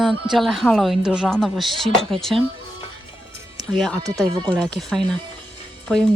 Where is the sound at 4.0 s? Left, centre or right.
Centre.